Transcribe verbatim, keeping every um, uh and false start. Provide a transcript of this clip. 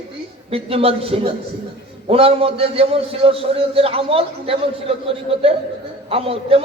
বিদ্যমান ছিলেন। ওনার মধ্যে যেমন ছিল শরীয়তের আমল, তেমন ছিল তরিকতের আমল, তেমন।